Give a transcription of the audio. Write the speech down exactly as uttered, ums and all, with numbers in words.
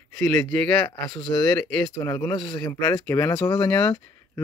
Si les llega a suceder esto en algunos de sus ejemplares que vean las hojas dañadas,